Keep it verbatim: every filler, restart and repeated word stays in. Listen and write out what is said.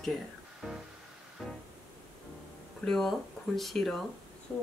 これはコンシーラー。